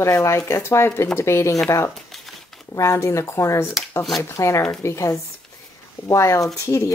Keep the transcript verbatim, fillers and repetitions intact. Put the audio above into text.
What I like. That's why I've been debating about rounding the corners of my planner, because while tedious,